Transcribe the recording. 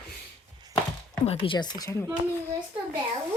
વાગી જશે છે ને. Mommy, where's the bell?